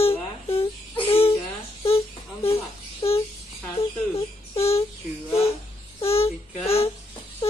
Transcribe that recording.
2, 3, 4. 1, 2, 3.